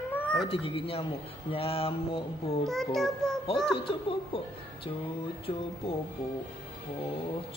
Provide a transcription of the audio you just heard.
Oh, digigit nyamuk. Nyamuk bobok. Oh, cucu bobok. Cucu bobok. Oh.